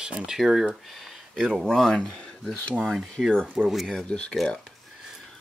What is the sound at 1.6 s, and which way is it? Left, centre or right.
Speech, centre.